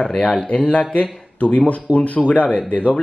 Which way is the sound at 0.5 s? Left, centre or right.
Left.